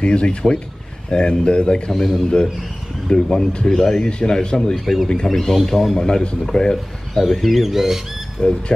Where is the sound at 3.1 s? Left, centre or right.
Left.